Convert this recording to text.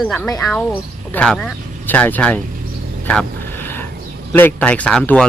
อ่ะไม่เอาเขาบอกนะ ใช่ใช่ครับ เลขแตกสามตัว